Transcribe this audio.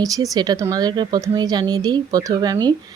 সেটা তোমাদেরকে প্রথমেই জানিয়ে দিই। প্রথমে আমি